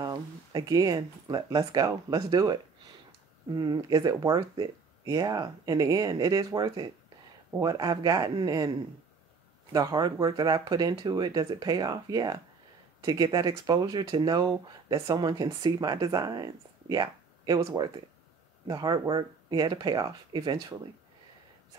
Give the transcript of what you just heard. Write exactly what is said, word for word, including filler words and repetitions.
Um, again, let, let's go. Let's do it. Mm, is it worth it? Yeah, in the end, it is worth it. What I've gotten and the hard work that I put into it, does it pay off? Yeah. To get that exposure, to know that someone can see my designs, yeah, it was worth it. The hard work, yeah, to pay off eventually.